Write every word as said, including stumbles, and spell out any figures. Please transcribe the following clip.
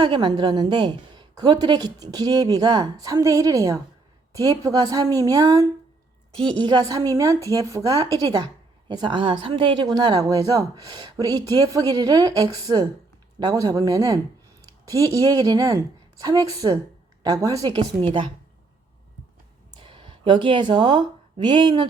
하게 만들었는데 그것들의 기, 길이의 비가 삼 대 일이래요. 디에프가 삼이면 디이가 삼이면 디에프가 일이다. 그래서 아, 삼 대 일이구나 라고 해서 우리 이 DF 길이를 x라고 잡으면은 디이의 길이는 삼 엑스라고 할 수 있겠습니다. 여기에서 위에 있는